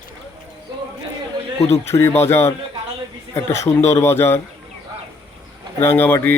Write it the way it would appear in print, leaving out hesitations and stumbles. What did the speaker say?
কুতুকছড়ি বাজার একটা সুন্দর বাজার, রাঙ্গামাটি।